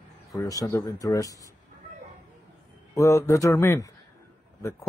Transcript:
For your center of interest will determine the